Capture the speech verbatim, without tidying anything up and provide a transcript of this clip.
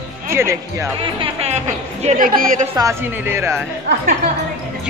ये देखिए आप, ये देखिए, ये तो सांस ही नहीं ले रहा है।